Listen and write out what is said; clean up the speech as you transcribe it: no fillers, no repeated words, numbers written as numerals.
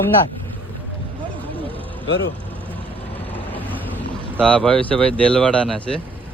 ના ગરુ. તો આ ભાઈ છે ભાઈ દેલવાડાના છે.